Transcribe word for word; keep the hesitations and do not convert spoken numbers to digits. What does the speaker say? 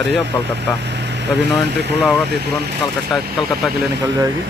रही है अब कलकत्ता। तो अभी नो एंट्री खुला होगा तो ये तुरंत कलकत्ता कलकत्ता के लिए निकल जाएगी।